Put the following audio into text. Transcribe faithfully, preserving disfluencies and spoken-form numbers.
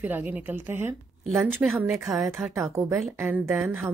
फिर आगे निकलते हैं। लंच में हमने खाया था Taco bell and then हम।